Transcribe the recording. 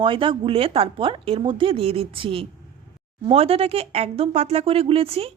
ময়দা গুলে তারপর এর মধ্যে দিয়ে দিচ্ছি। ময়দাটাকে একদম পাতলা করে গুলেছি।